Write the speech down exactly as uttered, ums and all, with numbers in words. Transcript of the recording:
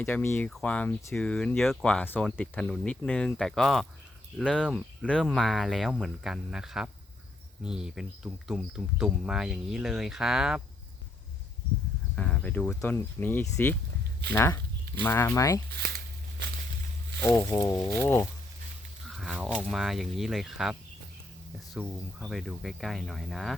จะมีความชื้นเยอะกว่าโซนติดถนนนิดนึง แต่ก็เริ่มเริ่มมาแล้วเหมือนกันนะครับ นี่เป็นตุ่มๆตุ่มๆมาอย่างนี้เลยครับ อ่าไปดูต้นนี้อีกสินะ มาไหม โอ้โห ขาวออกมาอย่างนี้เลยครับ จะซูมเข้าไปดูใกล้ๆหน่อยนะ